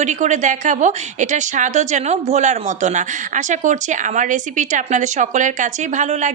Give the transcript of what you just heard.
তৈরি করে দেখাবো, এটা স্বাদও যেন ভোলার মতো না। আশা করছি আমার রেসিপিটা আপনাদের সকলের কাছেই ভালো লাগবে।